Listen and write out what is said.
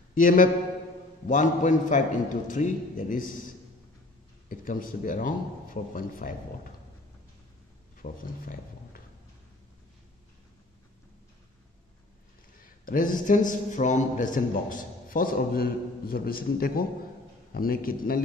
EMF 1.5 into 3, that is, it comes to be around 4.5 volt. 4.5 volt. Resistance from resistance box. First observation देखो हमने कितना।